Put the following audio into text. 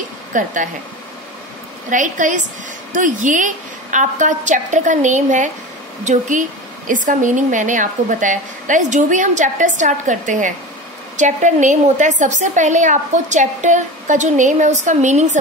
करता है। Right guys, तो ये आपका चैप्टर का नेम है जो कि इसका मीनिंग मैंने आपको बताया। गाइस, जो भी हम चैप्टर स्टार्ट करते हैं, चैप्टर नेम होता है, सबसे पहले आपको चैप्टर का जो नेम है उसका मीनिंग।